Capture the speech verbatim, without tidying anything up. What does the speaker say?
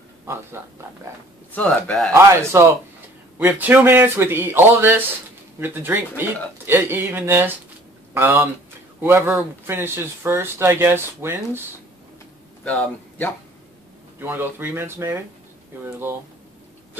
Oh, it's not that bad. It's not that bad. All right, so we have two minutes with eat all this, with the drink, eat, even this. Um, whoever finishes first, I guess, wins. Um, yeah. Do you want to go three minutes, maybe? Give it a little.